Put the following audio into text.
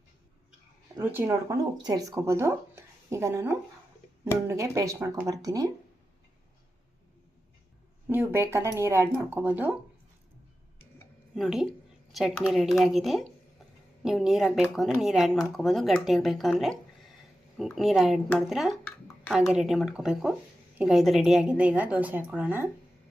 ರುಚಿ ನೋಡಿಕೊಂಡು ಉಪ್ಪು ಸೇರಿಸ್ಕೋಬೋದು. ಈಗ ನಾನು ನುಣ್ಣಗೆ ಪೇಸ್ಟ್ ಮಾಡ್ಕೊಬರ್ತೀನಿ. ನೀವು ಬೇಕಂದರೆ ನೀರು ಆ್ಯಡ್ ಮಾಡ್ಕೋಬೋದು. ನೋಡಿ, ಚಟ್ನಿ ರೆಡಿಯಾಗಿದೆ. ನೀವು ನೀರಾಗಬೇಕು ಅಂದರೆ ನೀರು ಆ್ಯಡ್ ಮಾಡ್ಕೋಬೋದು, ಗಟ್ಟಿಯಾಗಬೇಕು ಅಂದರೆ ನೀರು ಆ್ಯಡ್ ಮಾಡ್ತೀರಾ, ಹಾಗೆ ರೆಡಿ ಮಾಡ್ಕೋಬೇಕು. ಈಗ ಇದು ರೆಡಿಯಾಗಿದೆ. ಈಗ ದೋಸೆ ಹಾಕ್ಕೊಳ್ಳೋಣ.